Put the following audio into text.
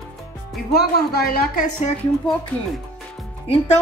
E vou aguardar ele aquecer aqui um pouquinho. Então,